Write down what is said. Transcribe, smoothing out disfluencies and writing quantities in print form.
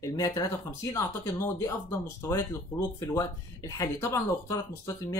ال 153. أعتقد ان هو دي أفضل مستويات للخروج في الوقت الحالي. طبعا لو اخترق مستويات ال.